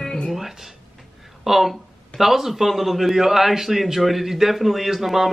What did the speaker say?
What? That was a fun little video. I actually enjoyed it. He definitely is No Mames.